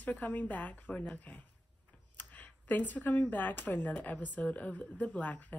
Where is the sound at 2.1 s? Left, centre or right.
Left.